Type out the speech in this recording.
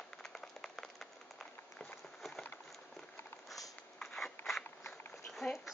Poczekaj.